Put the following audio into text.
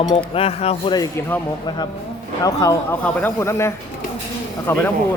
หมกนะเอาผู้ใดอยากกินห่อหมกนะครับ เอาเขาไปทั้งพูนน้ำนะ เอาเขาไปทั้งพูน